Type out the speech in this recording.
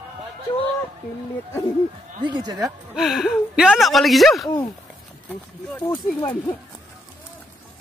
Pilit. Dikit siya na. Ni anak pa lagi siya. Oh. Pusing man.